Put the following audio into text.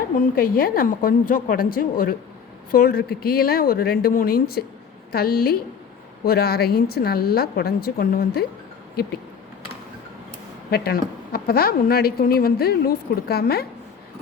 முன்கையை நம்ம கொஞ்சம் குடஞ்சி ஒரு ஷோல்டருக்கு கீழே ஒரு 2-3 இன்ச்சு தள்ளி ஒரு அரை இன்ச்சு நல்லா குடஞ்சி கொண்டு வந்து இப்படி வெட்டணும். அப்போ தான் முன்னாடி துணி வந்து லூஸ் கொடுக்காம.